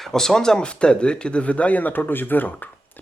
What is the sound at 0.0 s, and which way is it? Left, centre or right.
Speech, centre.